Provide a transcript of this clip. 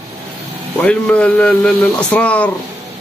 وعلم الأسرار.